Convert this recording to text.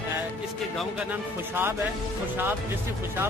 इसके गांव का नाम खुशाब है। खुशाब, डिस्ट्रिक्ट खुशाब।